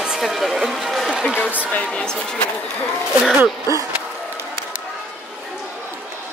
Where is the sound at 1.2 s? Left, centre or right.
Centre.